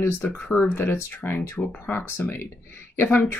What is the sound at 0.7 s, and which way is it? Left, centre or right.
Speech, left.